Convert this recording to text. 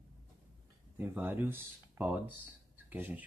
Tem vários pods que a gente